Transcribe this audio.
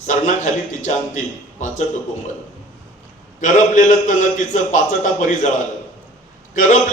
सरणाखाली तिच्या अंती पाचट कोंबल. करपलेलं तन तिचं पाचटा परी जळालं. करपले.